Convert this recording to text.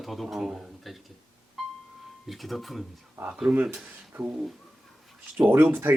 더 높은 거예요. 그러니까 이렇게 높은 음이죠. 아, 그러면 그 좀 어려운 부탁.